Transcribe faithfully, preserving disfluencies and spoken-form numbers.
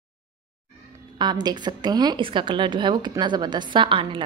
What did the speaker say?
आप देख सकते हैं इसका कलर जो है वो कितना ज़बरदस्त सा आने लगा।